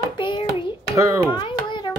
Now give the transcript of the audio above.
Buried in my litter.